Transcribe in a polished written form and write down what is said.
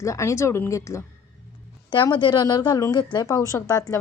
आणि जोडून घेतलं. त्यामध्ये रनर घालून घेतलं आहे, पाहू शकता आतल्या.